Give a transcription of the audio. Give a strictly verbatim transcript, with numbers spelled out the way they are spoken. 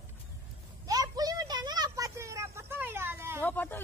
டேய் புளி விட்டா என்னடா பாத்துக்கிற? பத்த வைடாத. பத்த.